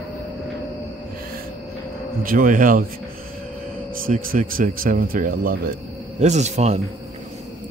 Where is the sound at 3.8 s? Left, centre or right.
Right.